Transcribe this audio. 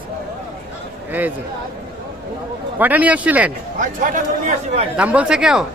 এই যে কয়টা নিয়ে আসছিলেন? দাম বলছে কেউ?